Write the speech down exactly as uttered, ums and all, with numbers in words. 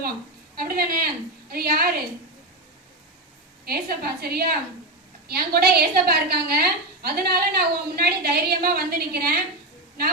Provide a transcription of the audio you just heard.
அப்படிதானே? அது யாரு? ஏசப்பா. சரியா? என் கூட ஏசப்பா இருக்காங்க. அதனால நான் உன் முன்னாடி தைரியமா வந்து நிக்கிறேன். நான்.